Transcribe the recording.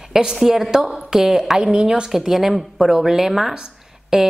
Es cierto que hay niños que tienen problemas.